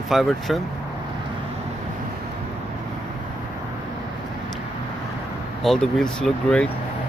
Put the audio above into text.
Fiber trim. All the wheels look great.